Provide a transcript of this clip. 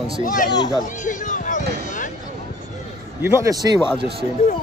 You've not just seen what I've just seen.